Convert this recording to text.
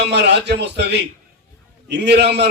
రాజ్యం వస్తుంది. ఇందిరమ్మ.